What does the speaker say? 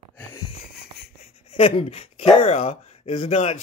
And Kara is not